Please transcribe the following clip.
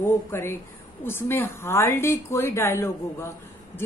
वो करे, उसमें हार्डली कोई डायलॉग होगा।